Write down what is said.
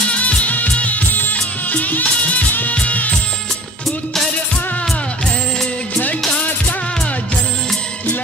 उतर आए घटा काजल।